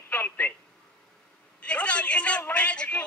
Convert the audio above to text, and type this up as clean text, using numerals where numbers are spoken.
Something. It's not magical.